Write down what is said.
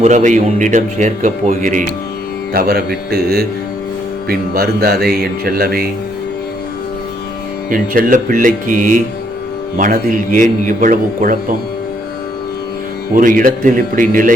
உறவை உன்னிடம் சேர்க்கப் போகிறேன். தவறவிட்டு பின் வருந்தாதே என் செல்லமே. என் செல்ல பிள்ளைக்கு மனதில் ஏன் இவ்வளவு குழப்பம்? ஒரு இடத்தில் இப்படி நிலை.